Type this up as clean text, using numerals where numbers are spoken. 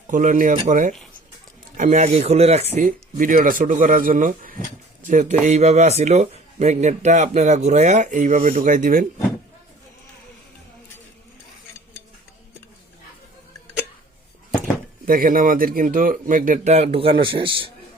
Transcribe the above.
খুলে নেওয়ার পরে আমি আগে খুলে রাখছি ভিডিওটা ছোট করার জন্য, যেহেতু এইভাবে আসিল ম্যাগনেটটা আপনারা ঘুরাইয়া এইভাবে ঢুকাই দিবেন। দেখেন আমাদের কিন্তু ম্যাগনেটটা ঢুকানো শেষ।